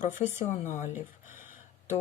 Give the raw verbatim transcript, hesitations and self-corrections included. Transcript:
Професіоналів.